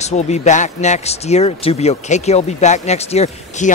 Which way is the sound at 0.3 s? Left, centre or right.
Left.